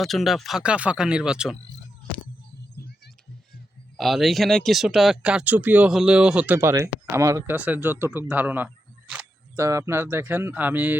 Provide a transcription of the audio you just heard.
নির্বাচনটা ফাঁকা ফাঁকা নির্বাচন। আর এইখানে কিছুটা কারচুপিও হলেও হতে পারে, আমার কাছে যতটুকু ধারণা। তা আপনারা দেখেন, আমি।